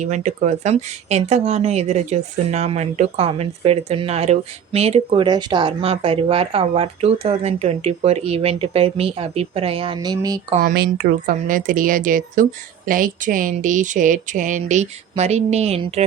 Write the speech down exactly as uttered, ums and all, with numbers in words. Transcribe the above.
Event కోసం ఎంతగానో ఎదురు చూస్తున్నామంటూ కామెంట్స్ పెడుతున్నారు. మీరు కూడా స్టార్ మా Parivar award two thousand twenty four ఈవెంట్పై మీ అభిప్రాయాన్ని మీ కామెంట్ రూపంలో తెలియజేస్తూ లైక్ చేయండి, షేర్ చేయండి. మరిన్ని ఇంట్రెస్ట్.